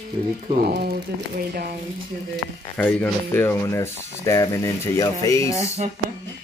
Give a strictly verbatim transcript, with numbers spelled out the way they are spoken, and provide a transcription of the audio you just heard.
Pretty cool. All the way down to the... How are you gonna feel when that's stabbing into your face?